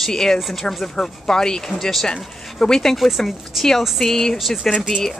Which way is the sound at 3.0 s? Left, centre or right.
Centre.